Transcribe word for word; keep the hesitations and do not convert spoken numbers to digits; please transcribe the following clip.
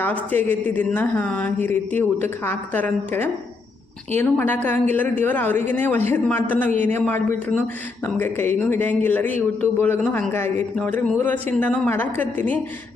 ಜಾಸ್ತಿ ಆಗೈತಿ ದಿನ ಈ ರೀತಿ ಊಟಕ್ಕೆ ಹಾಕ್ತಾರಂತೇಳಿ. ಏನೂ ಮಾಡೋಕ್ಕಾಗಂಗಿಲ್ಲ ರೀ, ದೇವ್ರು ಅವ್ರಿಗೇ ಒಳ್ಳೇದು ಮಾಡ್ತಾರೆ. ನಾವು ಏನೇ ಮಾಡಿಬಿಟ್ರು ನಮಗೆ ಕೈನೂ ಹಿಡಿಯಂಗಿಲ್ಲ ರೀ. ಯೂಟ್ಯೂಬ್ ಒಳಗೂ ಹಂಗೆ ಆಗೈತೆ ನೋಡಿರಿ. ಮೂರು ವರ್ಷದಿಂದನೂ ಮಾಡಾಕತ್ತೀನಿ.